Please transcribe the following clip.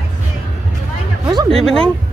Evening?